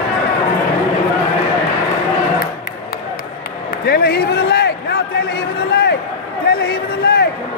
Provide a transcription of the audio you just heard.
De La Riva the leg. Now De La Riva the leg. De La Riva the leg.